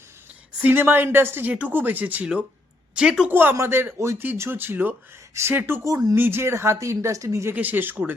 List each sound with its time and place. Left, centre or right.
0.6 s speech: right
2.9 s speech: centre
3.2 s speech: right
5.3 s speech: right
6.4 s speech: right
6.7 s speech: right
7.5 s speech: right